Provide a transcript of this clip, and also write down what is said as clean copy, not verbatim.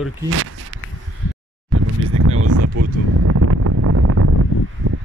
Bo mi zniknęło z zapłotu.